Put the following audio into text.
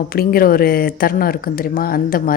அப்படிங்கிற ஒரு தருணம் இருக்கும் தெரியுமா, அந்த மாதிரி.